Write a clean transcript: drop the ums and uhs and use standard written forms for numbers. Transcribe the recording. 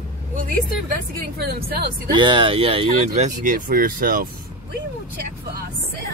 Well, at least they're investigating for themselves. See, that's Yeah, you investigate for yourself. We will check for ourselves.